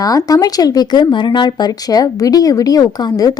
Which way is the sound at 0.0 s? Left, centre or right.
Left.